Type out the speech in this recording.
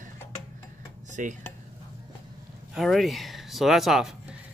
See. Alrighty, so that's off.